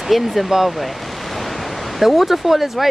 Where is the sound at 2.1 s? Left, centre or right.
Centre.